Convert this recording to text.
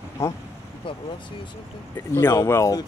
Huh? You paparazzi or something? No, well,